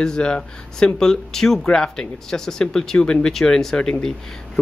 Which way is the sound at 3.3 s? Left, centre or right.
Centre.